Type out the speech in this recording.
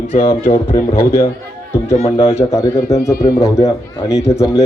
तुमचं आमच्यावर प्रेम राहू द्या, तुमच्या मंडळाच्या कार्यकर्त्यांचं प्रेम राहू द्या आणि इथे जमले.